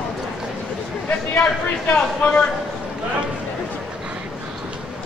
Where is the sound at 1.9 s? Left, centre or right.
Left.